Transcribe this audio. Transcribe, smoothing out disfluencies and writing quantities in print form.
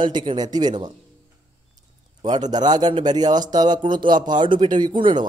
ටික නැති වෙනවා. ඔයාට දරා ගන්න බැරි අවස්ථාවක් වුණොත් ඔයා පාඩු පිට විකුණනවා.